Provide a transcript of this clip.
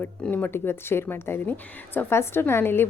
ನಿಮ್ಮೊಟ್ಟಿಗೆ ಇವತ್ತು ಶೇರ್ ಮಾಡ್ತಾ ಇದ್ದೀನಿ. ಸೊ ಫಸ್ಟು ನಾನಿಲ್ಲಿ